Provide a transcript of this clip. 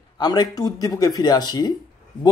আমরা একটু উদ্দীপকে ফিরে আসি।